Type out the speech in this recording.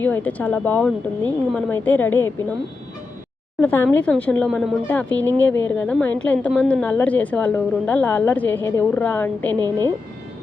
View అయితే చాలా బాగుంటుంది. ఇంక మనమైతే రెడీ అయిపోయినాం. మన ఫ్యామిలీ ఫంక్షన్లో మనం ఉంటే ఆ ఫీలింగే వేరు కదా. మా ఇంట్లో ఎంతమంది ఉన్న అల్లరి చేసే వాళ్ళు ఎవరు ఉండాలి, ఆ అల్లరి చేసేది ఎవర్రా అంటే నేనే.